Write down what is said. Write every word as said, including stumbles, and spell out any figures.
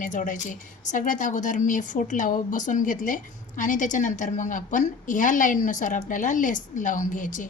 जोडायची. सगळ्यात अगोदर मी फूट लाव बसून घेतले आणि त्याच्यानंतर मग आपण ह्या लाईननुसार आपल्याला लेस लावून घ्यायची.